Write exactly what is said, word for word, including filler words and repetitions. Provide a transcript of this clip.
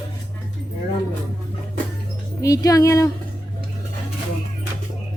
Wheat വാങ്ങിയാലോ?